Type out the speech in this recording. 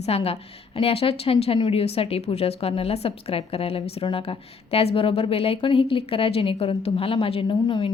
सांगा आणि अशाच छान छान व्हिडिओसाठी पूजाज कॉर्नरला सबस्क्राईब करायला विसरू नका. त्याचबरोबर बेल आयकॉनही क्लिक करा, जेणेकरून तुम्हाला माझे नवनवीन.